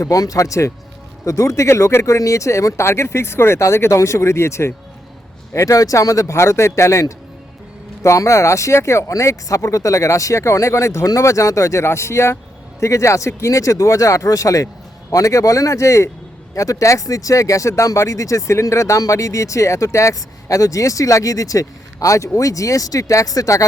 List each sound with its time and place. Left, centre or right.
0.0 s speech: left
5.5 s speech: left